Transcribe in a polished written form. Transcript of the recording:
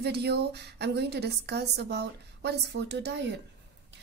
Video, I'm going to discuss about what is photodiode.